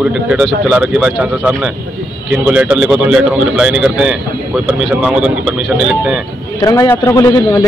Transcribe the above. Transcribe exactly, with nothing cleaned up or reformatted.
पूरी डिक्टेटरशिप चला रखी है वाइस चांसलर साहब ने कि इनको लेटर लिखो तो उन लेटरों के रिप्लाई नहीं करते हैं, कोई परमिशन मांगो तो उनकी परमिशन नहीं लिखते हैं। तिरंगा यात्रा को लेकर।